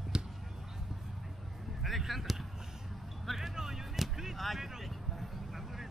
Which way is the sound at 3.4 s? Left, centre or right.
Centre.